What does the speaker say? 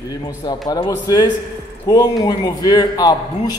Irei mostrar para vocês como remover a bucha.